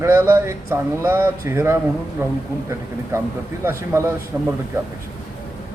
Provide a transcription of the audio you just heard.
सगळ्याला एक चांगला चेहरा म्हणून राहुल कुल त्या ठिकाणी काम करतील अशी मला 100% अपेक्षा आहे.